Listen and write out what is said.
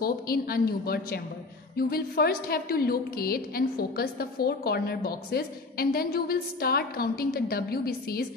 In a Neubauer chamber. You will first have to locate and focus the four corner boxes, and then you will start counting the WBCs.